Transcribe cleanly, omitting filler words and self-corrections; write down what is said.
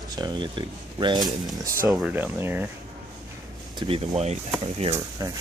So we get the red and then the silver down there to be the white right here.